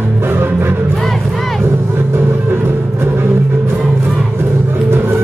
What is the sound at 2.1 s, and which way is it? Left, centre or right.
Music, right.